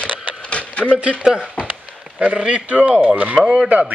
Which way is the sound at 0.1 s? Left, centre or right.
Right.